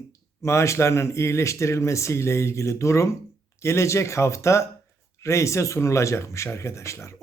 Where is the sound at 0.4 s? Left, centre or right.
Left.